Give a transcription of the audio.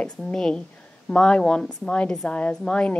Me, my wants, my desires, my